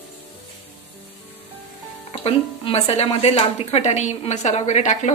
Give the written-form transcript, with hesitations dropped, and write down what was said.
आपण मसाल्यामध्ये लाल तिखट आणि मसाला वगैरे टाकला.